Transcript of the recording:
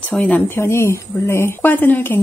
저희 남편이 원래 호가든을